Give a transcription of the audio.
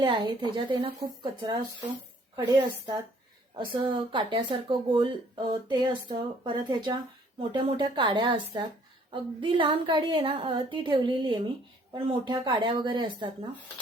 आहेत. ह्याच्यात आहे ना खूप कचरा असतो, खडे असतात, असं काट्यासारखं गोल ते असतं. परत ह्याच्या मोठ्या मोठ्या काड्या असतात. अगदी लहान काडी आहे ना ती ठेवलेली आहे मी, पण मोठ्या काड्या वगैरे असतात ना.